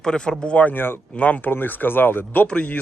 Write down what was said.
Перефарбування нам про них сказали до приїзду.